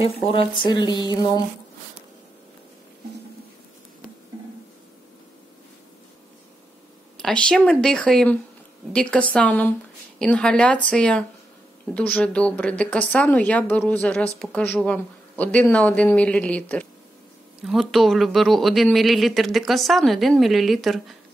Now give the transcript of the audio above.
Фурациліном. А ще ми дихаємо декасаном. Інгаляція дуже добре. Декасану я беру, зараз покажу вам, 1 на 1 мл. Готовлю, беру 1 мл декасану, 1 мл.